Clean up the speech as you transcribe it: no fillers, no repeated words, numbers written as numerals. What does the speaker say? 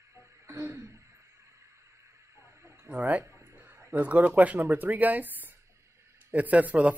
All right, let's go to question number 3, guys. It says for the